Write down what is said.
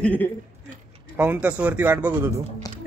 पाऊण तास वरती वाट बघत होतो.